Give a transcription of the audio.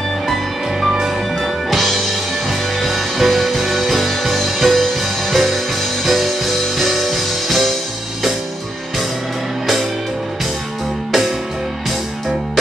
(no speech)